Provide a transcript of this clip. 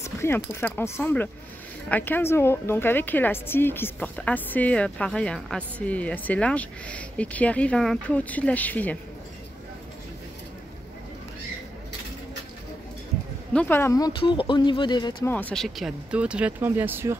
Prix, hein, pour faire ensemble à 15 €. Donc avec élastique qui se porte assez pareil, hein, assez large et qui arrive un peu au-dessus de la cheville. Donc voilà mon tour au niveau des vêtements. Sachez qu'il y a d'autres vêtements bien sûr.